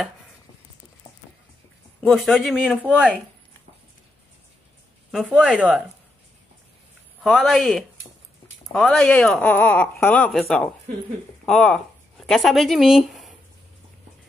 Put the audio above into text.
Gostou de mim, não foi? Não foi, Dora? Rola aí. Rola aí, ó, ó, ó. Falando, pessoal. Ó, quer saber de mim.